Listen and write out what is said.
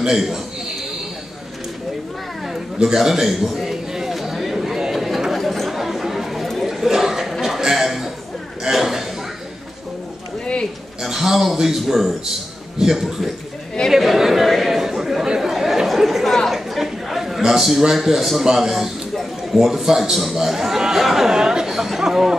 Neighbor. Look at a neighbor. And hollow these words, hypocrite. Now see right there, somebody wanted to fight somebody.